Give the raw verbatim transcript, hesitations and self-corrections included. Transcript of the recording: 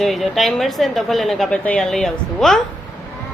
જોઈ જો ટાઈમ મળશે ને તો ભલે ને, આપણે તૈયાર લઈ આવશું હો.